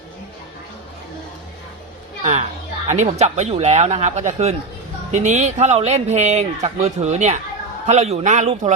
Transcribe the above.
อันนี้ผมจับไว้อยู่แล้วนะครับ ก็จะขึ้น ทีนี้ถ้าเราเล่นเพลงจากมือถือเนี่ย ถ้าเราอยู่หน้ารูปโทร